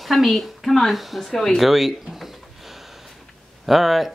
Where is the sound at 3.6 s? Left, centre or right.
Centre.